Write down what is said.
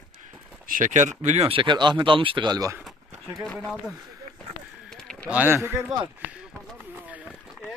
Şeker biliyorum. Şeker Ahmet almıştı galiba. Şeker ben aldım. Aynen. Şeker var.